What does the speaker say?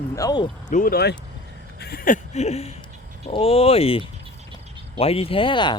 เอ้าดูหน่อย โอ้ย ไวดีแท้ล่ะ